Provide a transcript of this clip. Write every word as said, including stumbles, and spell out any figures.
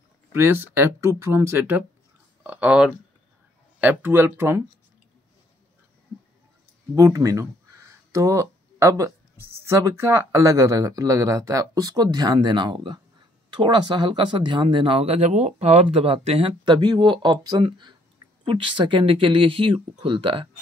Press F two from setup और F twelve from boot menu. तो अब सबका अलग अलग अलग रहता है, उसको ध्यान देना होगा, थोड़ा सा हल्का सा ध्यान देना होगा। जब वो पावर दबाते हैं तभी वो ऑप्शन कुछ सेकंड के लिए ही खुलता है।